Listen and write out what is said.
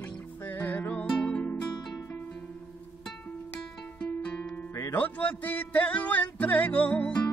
Sincero. Pero yo a ti te lo entrego.